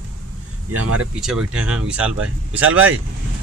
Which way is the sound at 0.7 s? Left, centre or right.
Right.